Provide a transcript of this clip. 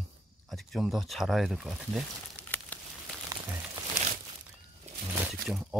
아직 좀 더 자라야 될 것 같은데. 네. 아직 좀.